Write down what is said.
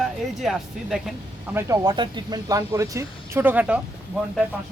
এই যে আসছি, দেখেন আমরা একটা water treatment plant করেছি, ছোটোখাটো, ঘন্টায় 500।